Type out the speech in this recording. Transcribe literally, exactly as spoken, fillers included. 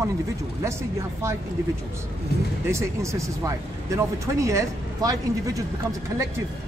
One individual. Let's say you have five individuals. They say incest is right. Then over twenty years, five individuals becomes a collective.